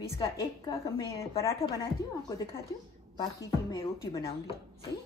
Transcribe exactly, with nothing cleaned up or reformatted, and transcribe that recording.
इसका एक का मैं पराठा बनाती हूँ, आपको दिखाती हूँ, बाकी की मैं रोटी बनाऊंगी। सही।